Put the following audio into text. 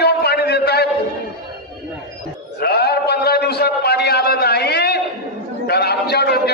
येऊन पाणी देत आहेत. जर 15 दिवसात पाणी आलं नाही तर आमच्या डोक्यात.